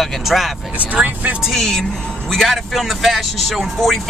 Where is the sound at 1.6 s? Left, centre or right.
Centre.